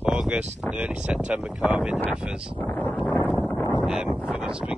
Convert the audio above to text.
August, early September calving heifers for my spring.